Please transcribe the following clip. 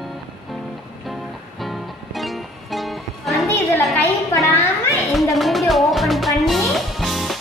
வந்து இதில் கைப்படாமல் இந்த மூடியை ஓப்பன் பண்ணி.